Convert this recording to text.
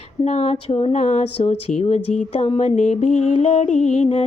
નાચો નાચો શિવજી તમને ભીલડી.